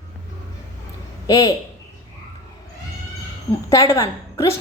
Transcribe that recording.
A. Third one.